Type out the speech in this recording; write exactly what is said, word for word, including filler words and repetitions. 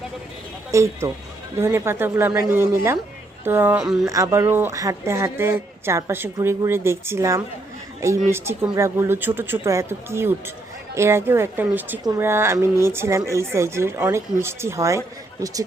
এই তো ধনে পাতাগুলো আমরা নিয়ে নিলাম। তো আবারও হাঁটতে হাঁটতে চারপাশে ঘুরে ঘুরে দেখছিলাম এই মিষ্টি কুমড়াগুলো ছোট ছোট, এত কিউট। এর আগেও একটা মিষ্টি কুমড়া আমি নিয়েছিলাম এই সাইজের, অনেক মিষ্টি হয় মিষ্টি।